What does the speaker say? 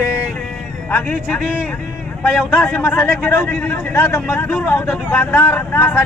هغې چې دی په یو داسې مسله کې راوتي دي چې دا د مزدور او د دکاندار مسله.